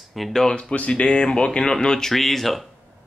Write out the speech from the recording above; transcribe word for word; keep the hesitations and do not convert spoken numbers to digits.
Your dog's pussy, they ain't barking up no trees, huh?